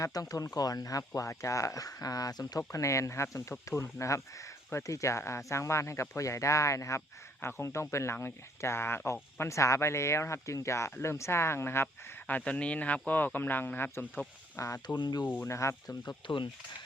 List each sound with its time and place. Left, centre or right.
0.0 s speech: left
12.5 s speech: centre
14.5 s speech: left
14.9 s speech: left
15.4 s speech: left
16.0 s speech: left